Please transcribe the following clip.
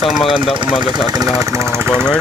Isang magandang umaga sa ating lahat, mga ka-farmer.